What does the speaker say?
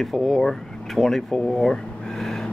4, 24.